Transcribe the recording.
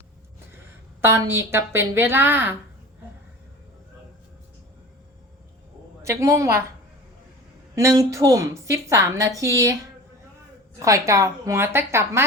ตอนนี้ก็เป็นเวลา จักโมงวะ 1 ทุ่ม 13 นาที ข่อยก็หัวแต่กลับมา